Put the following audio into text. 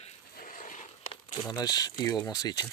Drenaj iyi olması için.